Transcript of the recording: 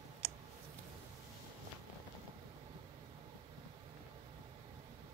(no speech)